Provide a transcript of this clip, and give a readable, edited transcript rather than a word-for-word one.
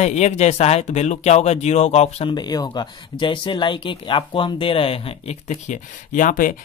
है, एक जैसा है, तो वैल्यू क्या होगा, जीरो होगा, ऑप्शन में ए होगा। जैसे लाइक एक आपको हम दे रहे हैं, एक देखिए यहाँ पे।